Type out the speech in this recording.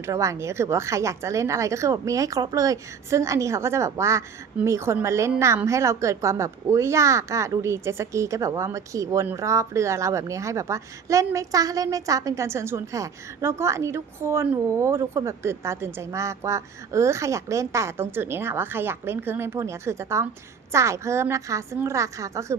ระหว่างนี้ก็คือแบบว่าใครอยากจะเล่นอะไรก็คือแบบมีให้ครบเลย ซึ่งอันนี้เขาก็จะแบบว่ามีคนมาเล่นนำให้เราเกิดความแบบอุ๊ยอยากอะดูดีเจ็ตสกีก็แบบว่ามาขี่วนรอบเรือเราแบบนี้ให้แบบว่าเล่นไหมจ๊ะเล่นไหมจ๊ะเป็นการเชิญชวนแขกแล้วก็อันนี้ทุกคนโอ้ทุกคนแบบตื่นตาตื่นใจมากว่าเออใครอยากเล่นแต่ตรงจุดนี้นะคะว่าใครอยากเล่นเครื่องเล่นพวกนี้คือจะต้องจ่ายเพิ่มนะคะ ซึ่งราคาก็คือ